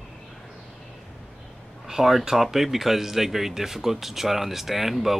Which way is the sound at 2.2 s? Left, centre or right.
Centre.